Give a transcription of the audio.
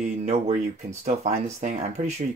Know where you can still find this thing. I'm pretty sure you